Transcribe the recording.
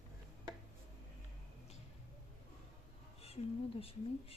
0.0।